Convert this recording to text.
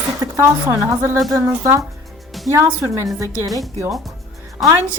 Isıttıktan sonra hazırladığınızda yağ sürmenize gerek yok. Aynı